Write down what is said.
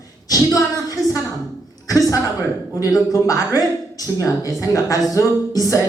기도하는 한 사람, 그 사람을 우리는 그 말을 중요하게 생각할 수 있어야.